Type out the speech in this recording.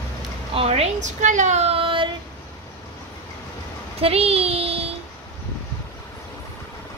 Orange color. 3.